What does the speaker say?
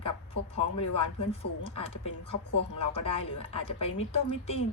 กับพวกพ้องบริวารเพื่อนฝูง อาจจะเป็นครอบครัวของเราก็ได้ หรืออาจจะไป meeting